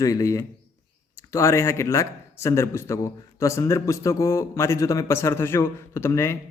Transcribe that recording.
જોઈ લઈએ. તો આ રહ્યા કેટલાક સંદર્ભ પુસ્તકો. તો આ સંદર્ભ પુસ્તકોમાંથી જો તમે પસાર થશો તો તમને